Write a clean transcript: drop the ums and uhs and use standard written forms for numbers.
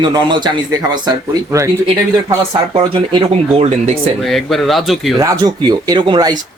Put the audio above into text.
Normal চামিচ দিয়ে খাবার সার্ভ করি, কিন্তু এটার ভিতরে খাবার সার্ভ করার জন্য এরকম গোল্ডেন দেখছেন, একবারে রাজকীয়। রাজকীয় এরকম রাইস।